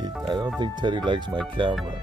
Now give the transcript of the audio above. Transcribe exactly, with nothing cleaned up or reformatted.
I don't think Teddy likes my camera.